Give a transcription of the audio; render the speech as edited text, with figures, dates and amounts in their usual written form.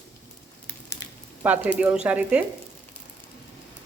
પાથરી દેવાનું સારી રીતે.